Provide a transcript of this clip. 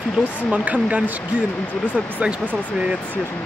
Viel los ist und man kann gar nicht gehen und so. Deshalb ist es eigentlich besser, dass wir jetzt hier sind.